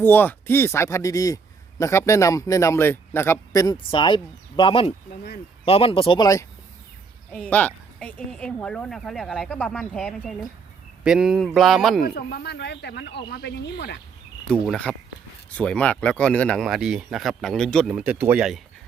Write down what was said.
วัวที่สายพันธุ์ดีๆนะครับ แนะนำเลยนะครับ เป็นสายบรามัน บามัน บรามันผสมอะไร ไอ้ ป้า ไอ้หัวโล้นนะเขาเรียกอะไรก็บามันแท้ไม่ใช่หรือ เป็นบรามัน ผสมบามันไว้แต่มันออกมาเป็นอย่างนี้หมดอ่ะ ดูนะครับ สวยมากแล้วก็เนื้อหนังมาดีนะครับ หนังย่นๆเนี่ยมันจะตัวใหญ่